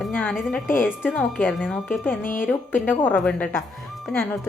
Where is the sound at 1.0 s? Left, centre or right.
Centre.